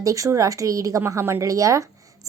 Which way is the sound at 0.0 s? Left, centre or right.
Right.